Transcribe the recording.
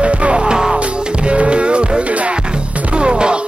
Yeah, work it out.